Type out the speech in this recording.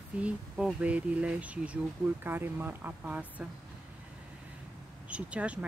Fi poverile și jugul care mă apasă. Și ce aș mai